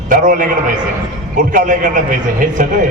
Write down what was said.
दारूवाल्याकडे पैसे, गुटखावाल्याकडे पैसे, हे सगळे.